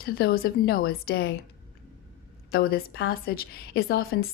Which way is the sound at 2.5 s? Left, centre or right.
Left.